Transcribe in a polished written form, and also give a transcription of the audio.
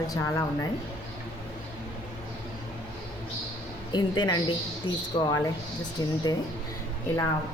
చాలా ఉన్నాయి. ఇంతేనండి తీసుకోవాలి, జస్ట్ ఇంతే. ఇలా.